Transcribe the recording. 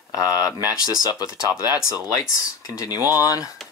Match this up with the top of that so the lights continue on.